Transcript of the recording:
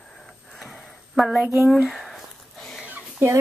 My legging. Yeah,